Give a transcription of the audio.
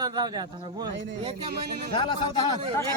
राहू द्या आता, हा, बोल. झाला सौदा हा.